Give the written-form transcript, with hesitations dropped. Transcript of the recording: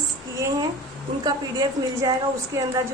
किए हैं उनका PDF मिल जाएगा। उसके अंदर जो।